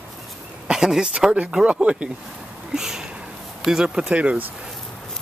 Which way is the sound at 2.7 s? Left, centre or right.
Centre.